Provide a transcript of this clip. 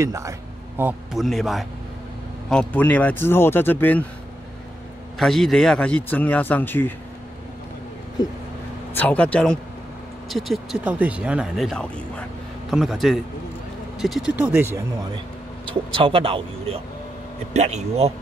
进来，哦，喷入来，哦，喷入来之后，在这边开始雷啊，开始增压上去，臭到遮拢，这到底是按怎咧漏油啊？敢欲共这到底是按怎咧？臭甲漏油了，会煏油哦。